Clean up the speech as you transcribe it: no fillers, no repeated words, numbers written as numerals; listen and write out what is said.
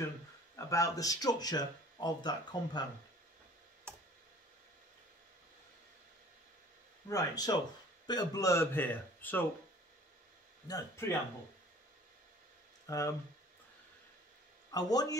About the structure of that compound. Right, so bit of blurb here. So, no, preamble. I want